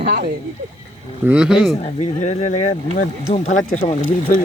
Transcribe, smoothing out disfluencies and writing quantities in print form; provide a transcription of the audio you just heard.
হুম। বিড়ি ধরে লেগে দম ফালাচ্ছে সমান বিড়ি ধরে।